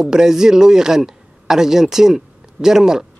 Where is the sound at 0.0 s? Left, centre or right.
Centre.